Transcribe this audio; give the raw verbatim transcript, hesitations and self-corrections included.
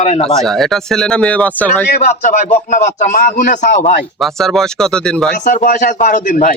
না ভাই। আচ্ছা, এটা ছেলে না মেয়ে বাচ্চা ভাই? মেয়ে বাচ্চা ভাই, বকনা বাচ্চা, মা গুনে চাও ভাই। বাচ্চার বয়স কতদিন ভাই? বাচ্চার বয়স আজ বারো দিন ভাই।